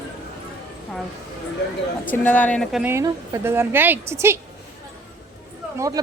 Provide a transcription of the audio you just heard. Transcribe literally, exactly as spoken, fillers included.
చిన్నదాని వెనక నేను, పెద్దదానికి. ఏయ్, చిచి, నోట్లో.